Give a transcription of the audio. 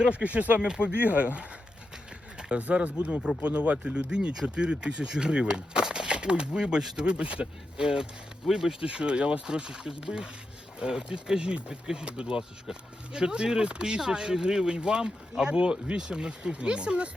Трошки ще з вами побігаю. Зараз будемо пропонувати людині 4 тисячі гривень. Ой, вибачте, вибачте. Вибачте, що я вас трошечки збив. Підкажіть, будь ласка. Я дуже 4 тисячі гривень вам або 8 наступному. 8.